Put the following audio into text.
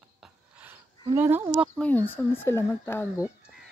Wala nang uwak ngayon. Saan sila nagtago?